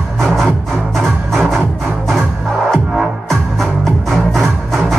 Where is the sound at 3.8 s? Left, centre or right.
Centre.